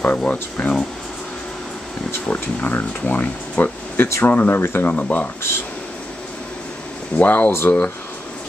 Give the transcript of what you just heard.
5 watts a panel. I think it's 1420, but it's running everything on the box. Wowza.